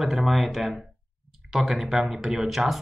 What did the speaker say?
Ви тримаєте токени певний період часу,